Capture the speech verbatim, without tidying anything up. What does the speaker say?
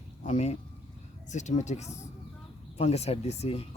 আমি systematic fungicide দিছি।